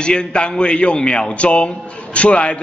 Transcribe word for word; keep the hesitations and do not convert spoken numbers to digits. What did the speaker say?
间单位用秒钟出来的。